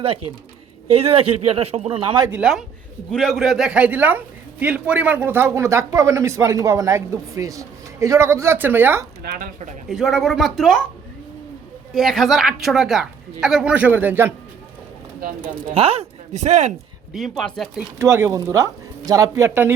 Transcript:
দেখেন, এই যে দেখেন, পিয়াটা সম্পূর্ণ নামাই দিলাম, ঘুরে ঘুরে দেখাই দিলাম। তিল পরিমাণ কোথাও কোনো দাগ পাবেন না, মিসমার্কিং পাবেন না, একদম ফ্রেশ। এই জোড়া কত যাচ্ছেন ভাইয়া? এটা 1800 টাকা। এই জোড়া পড়বে মাত্র 1800 টাকা। একবার 1500 করে দেন, যান। যান যান যান। হ্যাঁ, দিছেন। ডিম পারছে একটা একটু আগে। বন্ধুরা, যারা পিয়ারটা।